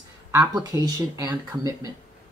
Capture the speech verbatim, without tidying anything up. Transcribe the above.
Application and commitment.